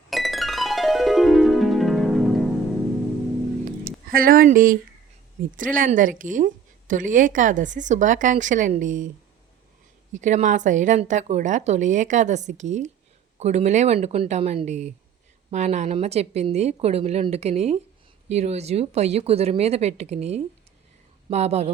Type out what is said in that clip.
Hello అండి మిత్రులందరికీ తొలి ఏకాదశి శుభాకాంక్షలండి. ఇక్కడ మా సైడ్ అంతా కూడా తొలి ఏకాదశికి కుడుములే వండుకుంటామండి. మా నానమ్మ చెప్పింది కుడుములు వండుకుని ఈరోజు పొయ్యి కుదురు మీద పెట్టుకుని మా.